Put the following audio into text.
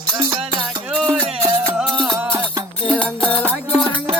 રંગ લાગ્યો રે. એ રંગ લાગ્યો, રંગ.